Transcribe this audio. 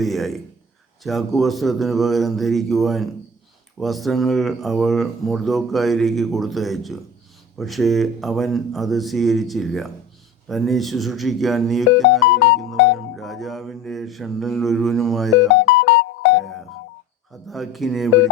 ായി. ചാക്കുവസ്ത്രത്തിനു പകരം ധരിക്കുവാൻ വസ്ത്രങ്ങൾ അവൾ മൊർദെഖായിലേക്ക് കൊടുത്തയച്ചു. പക്ഷേ അവൻ അത് സ്വീകരിച്ചില്ല. തന്നെ ശുശ്രൂഷിക്കാൻ നിയുക്തനായിരിക്കുന്നവനും രാജാവിന്റെ ഷണ്ഡരിലൊരുവനുമായ ഹതാക്കിനെ.